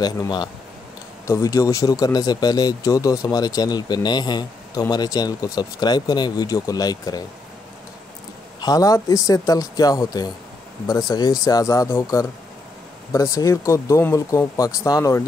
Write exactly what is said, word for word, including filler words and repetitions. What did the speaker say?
रहनुमा। तो वीडियो को शुरू करने से पहले जो दोस्त हमारे चैनल पर नए हैं तो हमारे चैनल को सब्सक्राइब करें, वीडियो को लाइक करें। हालात इससे तल्ख क्या होते हैं। बर्रे-सग़ीर से आज़ाद होकर बर्रे-सग़ीर को दो मुल्कों पाकिस्तान और।